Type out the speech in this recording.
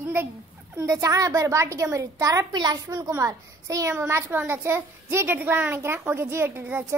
இந்த சேனல் பேர் பாட்டி கேமர் தரப்பில் அஸ்வின் குமார். சரி, நம்ம மேட்ச்க்குள்ள வந்தாச்சு. G8 எடுத்துக்கலாம்னு நினைக்கிறேன். ஓகே, G8 எடுத்தாச்சு.